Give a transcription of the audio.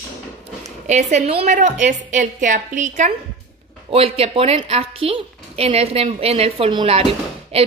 Ese número es el que aplican o el que ponen aquí en el formulario. El